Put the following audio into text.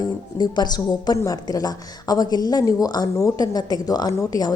ನೀವು purse open ಮಾಡ್ತಿರಲ್ಲ, ಅವಾಗೆಲ್ಲ ನೀವು ಆ ನೋಟನ್ನು ತೆಗೆದು ಆ ನೋಟ್ ಯಾವ.